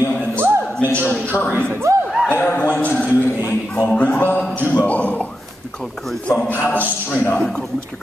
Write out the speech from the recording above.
And Mitchell Curry. They are going to do a marimba duo from Palestrina.